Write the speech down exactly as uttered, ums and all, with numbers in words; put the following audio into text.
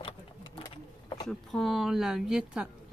Je prends la Vieta.